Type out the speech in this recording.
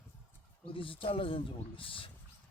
어디서 잘라졌는지 모르겠어.